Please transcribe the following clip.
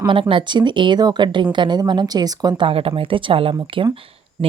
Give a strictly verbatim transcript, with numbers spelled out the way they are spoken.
మనకు నచ్చింది ఏదో ఒక డ్రింక్ అనేది మనం చేసుకొని తాగటం అయితే చాలా ముఖ్యం.